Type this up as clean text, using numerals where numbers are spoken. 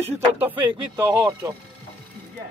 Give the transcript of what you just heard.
Sütött a fék, vitte a harcsa.